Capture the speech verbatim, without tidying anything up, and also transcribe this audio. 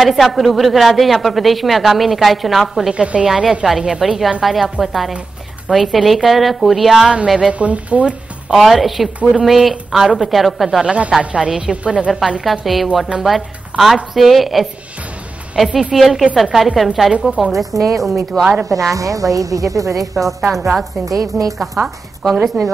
से आपको रूबरू करा दें, यहाँ पर प्रदेश में आगामी निकाय चुनाव को लेकर तैयारियां जारी है। बड़ी जानकारी आपको बता रहे हैं। वहीं से लेकर कोरिया, मैबैकुंठपुर और शिवपुर में आरोप प्रत्यारोप का दौर लगातार जारी है। शिवपुर नगर पालिका से वार्ड नंबर आठ से एस एसईसीएल के सरकारी कर्मचारियों को कांग्रेस ने उम्मीदवार बनाया है। वहीं बीजेपी प्रदेश प्रवक्ता अनुराग सिंहदेव ने कहा, कांग्रेस।